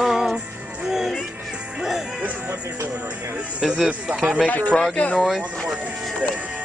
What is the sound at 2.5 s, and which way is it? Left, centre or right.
Speech, right.